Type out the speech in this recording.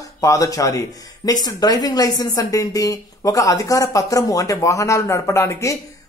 పాదచారి. Next driving licence అంటే ఏంటి? ఒక అధికార పత్రము, అంటే వాహనాలు నడపడానికి.